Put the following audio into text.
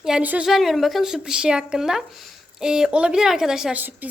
Yani söz vermiyorum bakın sürpriz şey hakkında. Olabilir arkadaşlar sürpriz.